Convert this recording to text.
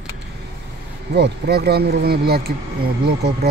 Вот, программированный блок.